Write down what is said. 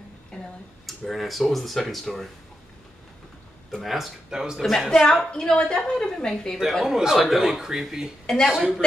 In LA. Very nice. So what was the second story? The Mask? That was the Mask. That, you know what? That might have been my favorite one. That one was really creepy. And that was